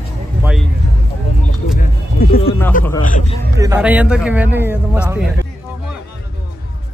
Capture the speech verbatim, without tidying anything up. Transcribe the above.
भाई अपन मुट्टू है, मुट्टू ना होगा। अरे ये तो कि मैंने ये तो मस्ती है।